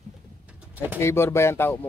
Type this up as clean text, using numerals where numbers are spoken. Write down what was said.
May flavor ba yan tao mo?